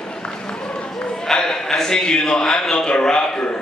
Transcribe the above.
I think you know I'm not a rapper.